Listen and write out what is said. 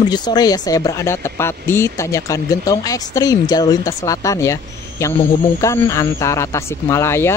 Menuju sore ya, saya berada tepat di Tanjakan Gentong Ekstrim jalur lintas selatan ya, yang menghubungkan antara Tasikmalaya